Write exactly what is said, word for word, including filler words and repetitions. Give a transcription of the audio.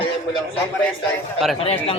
Mo lang side by side. Pares. Parehas lang.